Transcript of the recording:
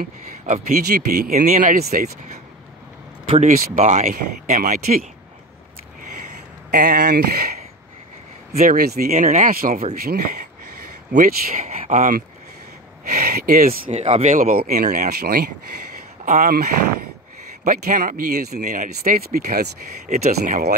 of PGP in the United States produced by MIT. And there is the international version, which is available internationally, but cannot be used in the United States because it doesn't have a